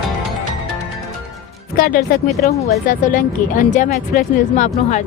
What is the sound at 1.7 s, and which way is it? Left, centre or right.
A woman's voice, left.